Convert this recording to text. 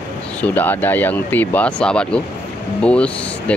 Sudah ada yang tiba sahabatku, bus.